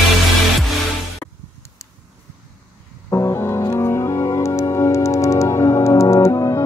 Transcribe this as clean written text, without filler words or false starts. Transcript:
(no speech)